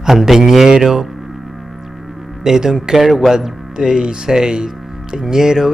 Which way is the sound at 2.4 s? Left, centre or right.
Centre.